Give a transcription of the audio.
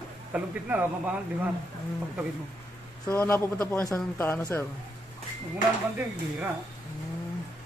Calumpit na, Kapampangan, di ba? Pagtawid mo. So, napupunta po kayo sa Santa Ana, sir? Mula ng pandemic, bihira.